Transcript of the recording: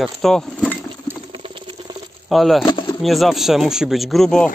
Jak to, ale nie zawsze musi być grubo.